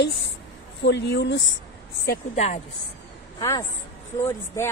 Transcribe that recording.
Folíolos secundários. As flores dela.